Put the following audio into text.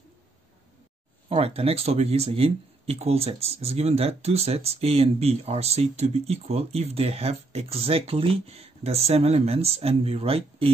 Alright, the next topic is again equal sets. It's given that two sets A and B are said to be equal if they have exactly the same elements, and we write A.